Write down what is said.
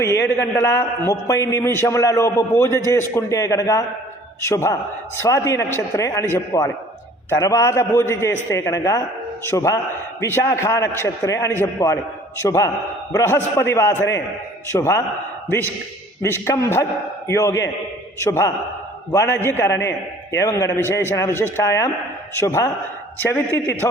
7 గంటల 30 నిమిషముల లోపు పూజ చేసుకుంటే కనుక శుభ స్వాతి నక్షత్రే అని చెప్పుకోవాలి. తర్వాత పూజ చేస్తే కనుక శుభ విశాఖ నక్షత్రే అని చెప్పుకోవాలి. శుభ బృహస్పతి వాసరే శుభ విష్కంభ యోగే శుభ వణజికరణే ఏవం గణ విశేషణ విశిష్టాయాం శుభ చవితి తిథో.